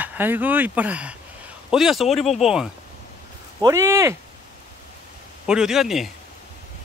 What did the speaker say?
아이고 이뻐라. 어디 갔어 워리봉봉? 워리! 워리 어디 갔니?